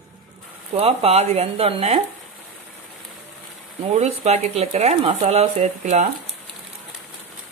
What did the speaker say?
இப்போ பாதி வெந்தோடனே நூடுல்ஸ் பாக்கெட்டில் இருக்கிற மசாலாவை சேர்த்துக்கலாம்.